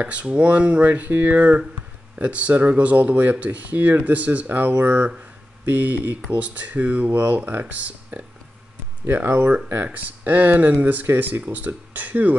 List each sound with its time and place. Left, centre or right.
0.0 s speech: right
7.1 s speech: right
9.0 s speech: right